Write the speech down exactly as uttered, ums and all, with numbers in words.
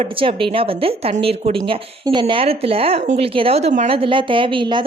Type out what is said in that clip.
பட்டுச்சு அப்படின்னா வந்து தண்ணீர் குடிங்க. இந்த நேரத்தில் உங்களுக்கு ஏதாவது மனதில் தேவையில்லாத